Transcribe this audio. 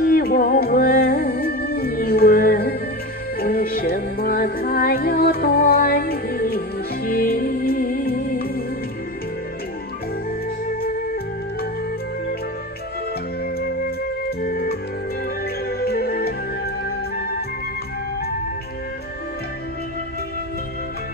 我问一问，为什么他要断音讯？